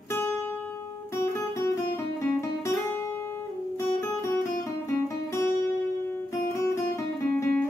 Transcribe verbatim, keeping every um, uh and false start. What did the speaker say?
(no speech)